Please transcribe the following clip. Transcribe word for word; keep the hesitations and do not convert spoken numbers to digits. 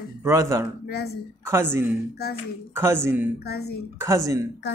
Brother. Brother. Cousin. Cousin. Cousin. Cousin. Cousin.